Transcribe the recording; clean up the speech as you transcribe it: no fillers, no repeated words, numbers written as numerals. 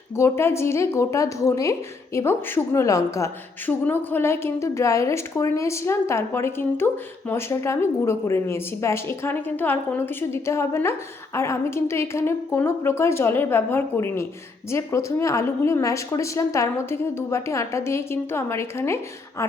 গোটা জিরে, গোটা ধনে এবং শুকনো লঙ্কা। শুকনো খোলায় কিন্তু ড্রাই রোস্ট করে নিয়েছিলাম, তারপরে কিন্তু মশলাটা আমি গুঁড়ো করে নিয়েছি। ব্যাস, এখানে কিন্তু আর কোনো কিছু দিতে হবে না। আর আমি কিন্তু এখানে কোনো প্রকার জলের ব্যবহার করিনি। যে প্রথমে আলুগুলো ম্যাশ করেছিলাম তার মধ্যে কিন্তু 2 বাটি আটা দিয়েই কিন্তু আমার এখানে।